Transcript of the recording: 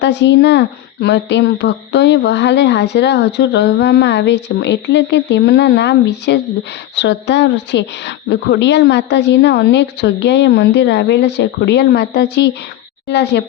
માતાજીના તેમ ભક્તોની વહાલે હાજરા હજુર રહેવામાં આવે છે, એટલે કે તેમના નામ વિશે શ્રદ્ધા છે. ખોડિયાર માતાજીના અનેક જગ્યાએ મંદિર આવેલા છે. ખોડિયાર માતાજી છે.